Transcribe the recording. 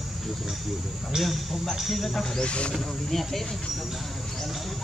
យកសម្រាប់យក ហើយខ្ញុំដាក់ឈីទៅ នេះទេ។